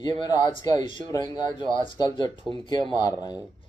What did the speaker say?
ये मेरा आज का इश्यू रहेगा, जो आजकल जो ठुमके मार रहे हैं।